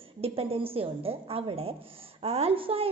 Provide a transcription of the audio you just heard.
Dependency ഉണ്ട്. അവിടെ alpha.